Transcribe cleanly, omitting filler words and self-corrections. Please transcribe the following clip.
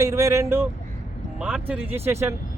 22 March registration.